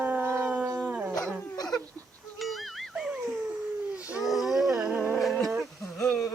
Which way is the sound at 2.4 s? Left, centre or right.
Centre.